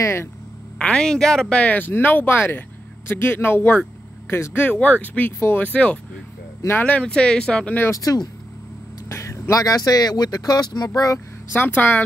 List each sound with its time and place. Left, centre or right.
0.0 s speech: left
0.7 s speech: centre
7.9 s speech: left
9.1 s speech: left
11.5 s speech: left